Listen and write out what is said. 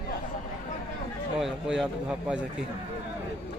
Olha a boiada do rapaz aqui.